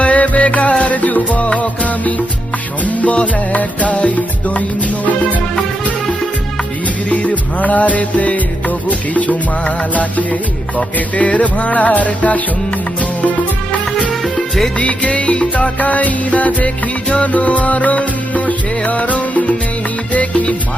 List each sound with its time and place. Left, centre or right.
0.0 s music: left
7.1 s music: left
14.1 s music: centre
14.8 s music: left
15.8 s music: left